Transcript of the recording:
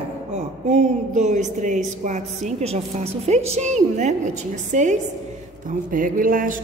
Ó, 1, 2, 3, 4, 5, eu já faço o feixinho, né? Eu tinha 6, então pego o elástico.